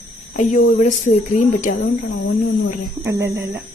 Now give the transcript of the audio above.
അയ്യോ, ഇവിടെ ക്രീം പറ്റി, അതുകൊണ്ടാണ് ഓനു എന്ന് പറഞ്ഞത്. അല്ല അല്ല അല്ല.